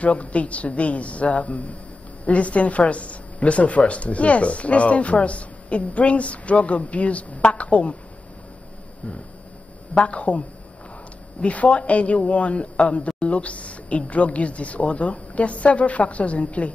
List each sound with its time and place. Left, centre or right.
0.0 s a woman's voice: left
9.9 s a woman's voice: left
11.4 s a woman's voice: left